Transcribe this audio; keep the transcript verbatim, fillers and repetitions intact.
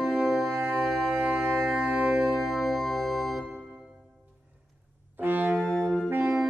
(no speech)